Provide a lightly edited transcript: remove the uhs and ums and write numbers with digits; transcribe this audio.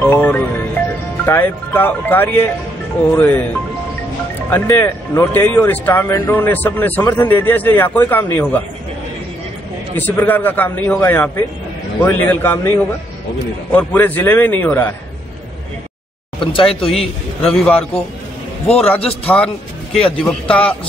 और टाइप का कार्य और अन्य नोटेरी और स्टाम्प वेंडरों ने सबने समर्थन दे दिया, इसलिए यहाँ कोई काम नहीं होगा, किसी प्रकार का काम नहीं होगा, यहाँ पे कोई लीगल काम नहीं होगा और पूरे जिले में नहीं हो रहा है। पंचायत हुई रविवार को, वो राजस्थान के अधिवक्ता